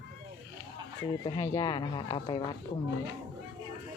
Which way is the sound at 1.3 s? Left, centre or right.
Centre.